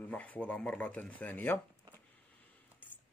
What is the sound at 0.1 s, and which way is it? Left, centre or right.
Mantra, left.